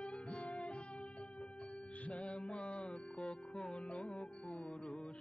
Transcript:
শ্যামা কখনো পুরুষ।